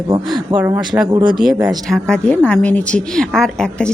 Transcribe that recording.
গরম মশলা গুঁড়ো দিয়ে ব্যাস ঢাকা দিয়ে নামিয়ে নিচ্ছি। আর একটা।